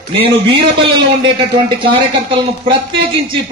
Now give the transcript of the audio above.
నేను వీరబల్లిలో ఉండేటటువంటి కార్యకర్తలను ప్రత్యేకించి